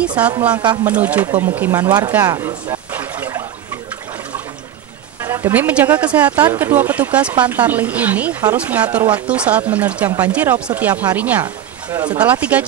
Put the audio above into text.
Saat melangkah menuju pemukiman warga. Demi menjaga kesehatan, kedua petugas Pantarlih ini harus mengatur waktu saat menerjang banjirop setiap harinya. Setelah 3